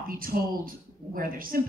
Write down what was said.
Be told where their sympathy.